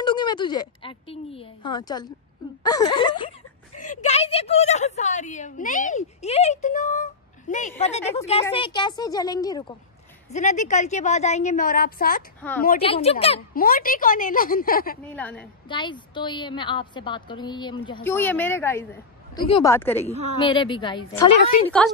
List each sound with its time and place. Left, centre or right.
0.0 s a woman's voice: centre
10.3 s speech: left
12.4 s a woman's voice: centre
12.8 s speech: centre
15.1 s a woman's voice: centre
15.7 s a woman's voice: centre
21.6 s a woman's voice: centre